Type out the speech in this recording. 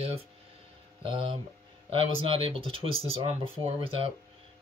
I was not able to twist this arm before without